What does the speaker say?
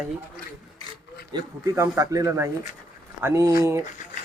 नाही, एक फुटी काम टाकलेलं नाही आणि.